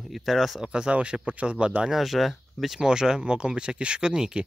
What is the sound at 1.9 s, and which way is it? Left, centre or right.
Speech, centre.